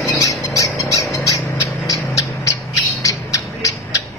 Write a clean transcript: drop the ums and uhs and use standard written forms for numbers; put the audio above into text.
(no speech)